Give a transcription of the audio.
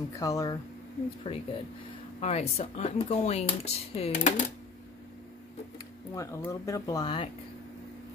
Color. It's pretty good. All right, so I'm going to want a little bit of black.